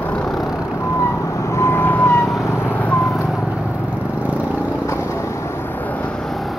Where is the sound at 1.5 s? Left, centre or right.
Left.